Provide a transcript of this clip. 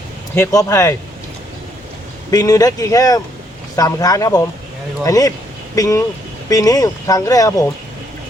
เห็ดกอไผ่ ปีนึงได้กินแค่สามครั้งครับผม อันนี้ ปีนี้ครั้งแรกครับผม